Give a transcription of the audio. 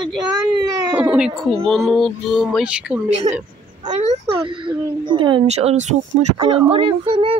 Anne. Ay kurban oldum aşkım benim. Arı soktu beni. Gelmiş arı sokmuş Anne parmağıma. orasını.